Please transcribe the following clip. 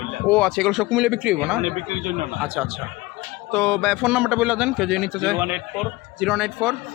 ও আচ্ছা, এগুলো সব কুমিল্লা বিক্রি হবো না? মানে বিক্রির জন্য না। আচ্ছা আচ্ছা, তো ভাই ফোন নাম্বারটা বলে দেন, কেউ যদি নিতে চায়। 0184 0184।